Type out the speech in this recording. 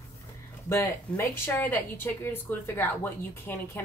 But make sure that you check your school to figure out what you can and cannot.